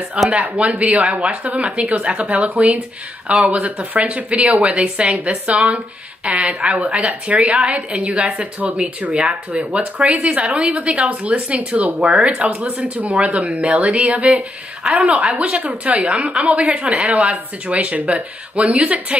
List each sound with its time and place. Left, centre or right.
0.3 s speech: right
9.1 s speech: centre
9.5 s speech: right
12.8 s speech: right